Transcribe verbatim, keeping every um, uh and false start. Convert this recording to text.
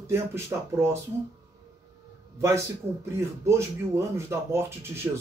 O tempo está próximo, vai se cumprir dois mil anos da morte de Jesus.